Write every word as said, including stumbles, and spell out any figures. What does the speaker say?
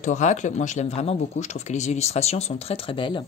Oracle. Moi, je l'aime vraiment beaucoup. Je trouve que les illustrations sont très très belles.